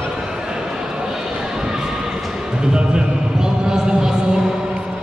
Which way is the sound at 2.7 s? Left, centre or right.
Centre.